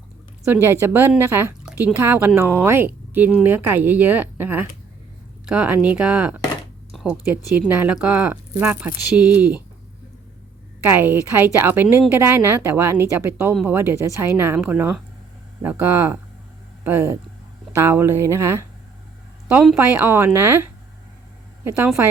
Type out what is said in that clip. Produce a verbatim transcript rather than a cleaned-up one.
ส่วนใหญ่จะเบิ้ลนะคะ กินข้าวกันน้อย กินเนื้อไก่เยอะๆนะคะ ก็อันนี้ก็ หกเจ็ดชิ้นนะ แล้วก็รากผักชี ไก่ใครจะเอาไปนึ่งก็ได้นะ แต่ว่าอันนี้จะเอาไปต้มเพราะว่าเดี๋ยวจะใช้น้ำเขาเนาะ แล้วก็ เปิดเตาเลยนะคะ ต้มไฟอ่อนนะ ไม่ต้องไฟ